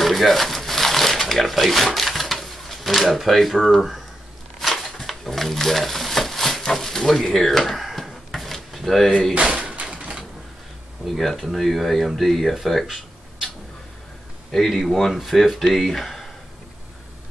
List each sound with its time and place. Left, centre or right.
0.0 s crumpling: centre
4.6 s a sound: centre
9.3 s door: right
11.1 s speech: centre
14.5 s speech: centre